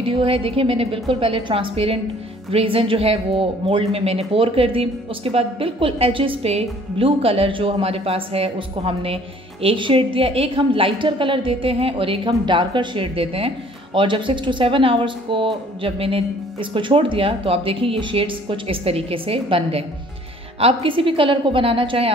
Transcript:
Video है। देखिए मैंने बिल्कुल पहले ट्रांसपेरेंट रेज़िन जो है वो मोल्ड में मैंने पोर कर दी। उसके बाद बिल्कुल एजेस पे ब्लू कलर जो हमारे पास है उसको हमने एक शेड दिया। एक हम लाइटर कलर देते हैं और एक हम डार्कर शेड देते हैं। और जब 6 to 7 hours को जब मैंने इसको छोड़ दिया तो आप देखिए ये शेड्स कुछ इस तरीके से बन गए। आप किसी भी कलर को बनाना चाहें।